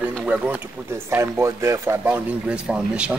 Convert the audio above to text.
We are going to put a signboard there for Abounding Grace Foundation.